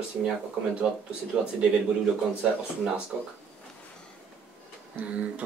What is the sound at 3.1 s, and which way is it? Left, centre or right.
Speech, centre.